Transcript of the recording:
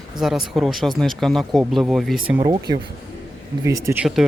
Зараз хороша знижка на Коблево 8 років. 204.